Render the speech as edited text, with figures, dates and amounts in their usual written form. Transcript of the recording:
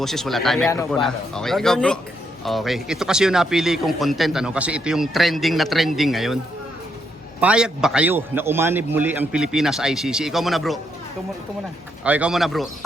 Boses, wala tayong microphone ha. Okay, ikaw bro. Okay, ito kasi yung napili kong content ano, kasi ito yung trending na trending ngayon. Payag ba kayo na umanib muli ang Pilipinas sa ICC? Ikaw muna, bro. Ikaw muna. Okay, ikaw muna, bro.